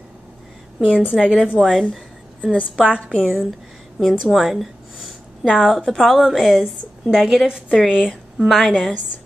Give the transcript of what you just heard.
means negative 1, and this black bean means 1. Now the problem is negative 3 minus